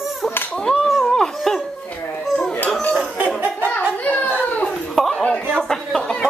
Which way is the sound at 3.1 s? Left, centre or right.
Right.